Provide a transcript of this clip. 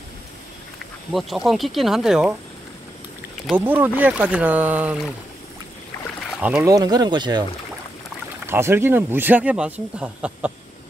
뭐 조금 깊긴 한데요. 뭐 무릎 위에까지는 안 올라오는 그런 곳이에요. 다슬기는 무지하게 많습니다.